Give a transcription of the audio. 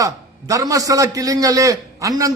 Dharmasthala killing ಅಲ್ಲಿ 11.